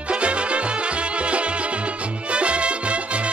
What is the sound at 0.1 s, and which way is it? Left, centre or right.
Music, right.